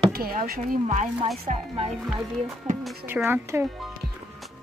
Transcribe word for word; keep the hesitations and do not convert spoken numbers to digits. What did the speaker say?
Okay, I'll show you my my side, my my view. Toronto.